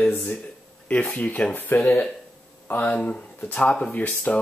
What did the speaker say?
Is if you can fit it on the top of your stove.